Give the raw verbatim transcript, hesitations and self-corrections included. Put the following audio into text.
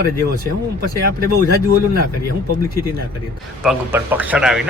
જેવો છે. હું પછી આપણે બહુ જાજુ ઓલું ના કરીએ, હું પબ્લિસિટી ના કરીએ. પગ ઉપર પગ ચડાવીને.